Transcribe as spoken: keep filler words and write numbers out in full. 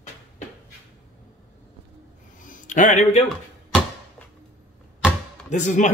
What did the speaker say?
All right, here we go. This is my